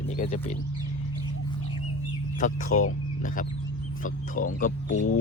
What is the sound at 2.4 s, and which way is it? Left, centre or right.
Speech, left.